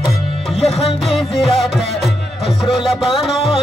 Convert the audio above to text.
یه خندې زیراته په سرو لبانو.